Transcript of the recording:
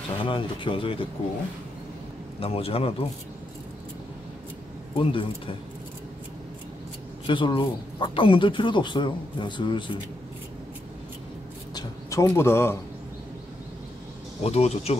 자, 하나는 이렇게 완성이 됐고 나머지 하나도 본드 형태. 쇠솔로 빡빡 문댈 필요도 없어요. 그냥 슬슬. 자, 처음보다 어두워졌죠?